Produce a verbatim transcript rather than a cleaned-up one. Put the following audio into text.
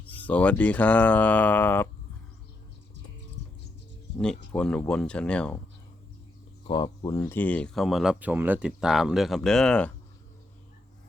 สวัสดีครับ นิพนธ์อุบล Channel ขอบคุณที่เข้ามารับชมและติดตามด้วยครับเด้อ